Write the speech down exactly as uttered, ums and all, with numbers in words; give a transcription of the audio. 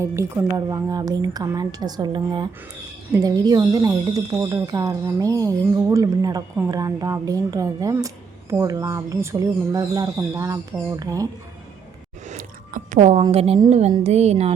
எப்படி கொண்டாடுவாங்க அப்படின்னு கமெண்ட்டில் சொல்லுங்கள். இந்த வீடியோ வந்து நான் எடுத்து போடுறது காரணமே எங்கள் ஊரில் இப்படி நடக்கும் கிராண்டாக அப்படின்றத போடலாம் அப்படின்னு சொல்லி ஒரு மெமரபுளாக இருக்கும் தான் நான் போடுறேன். அப்போது அங்கே நின்று வந்து நான்.